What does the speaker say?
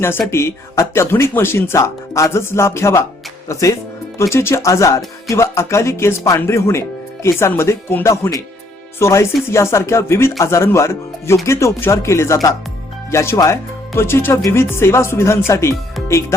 साठी अत्याधुनिक मशीनचा आजच लाभ घ्यावा. तसेच त्वचेचे आजार किंवा अकाली केस पांढरे होणे, केसांमध्ये कोंडा होणे, सोरायसिस यासारख्या विविध आजारांवर योग्य ते उपचार केले जातात. याशिवाय त्वचेच्या विविध सेवा सुविधांसाठी एकदा.